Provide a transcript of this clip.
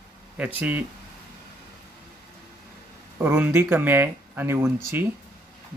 याची रुंदी कमी आहे आणि उंची.